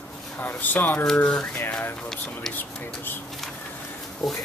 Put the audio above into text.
How to solder. Yeah, I love some of these pages. Okay.